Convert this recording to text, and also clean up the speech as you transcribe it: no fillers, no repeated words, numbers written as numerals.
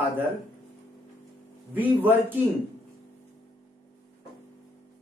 Father be working.